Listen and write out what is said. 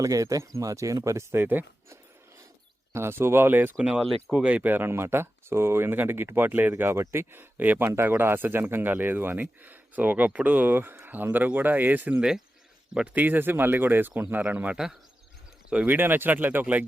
అయితే మా చేను పరిస్థితి అయితే సూబావులు వేసుకునే వాళ్ళు ఎక్కువగా అయిపోయారనమాట. సో ఎందుకంటే గిట్టుబాటు లేదు కాబట్టి ఏ పంట కూడా ఆశాజనకంగా లేదు అని. సో ఒకప్పుడు అందరూ కూడా వేసిందే, బట్ తీసేసి మళ్ళీ కూడా వేసుకుంటున్నారనమాట. సో ఈ వీడియో నచ్చినట్లయితే ఒక లైక్.